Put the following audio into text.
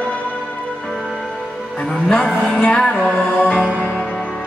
I know nothing at all.